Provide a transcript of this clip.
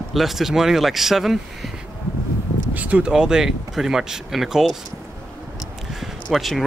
Left this morning at like 7. Stood all day pretty much in the cold, watching.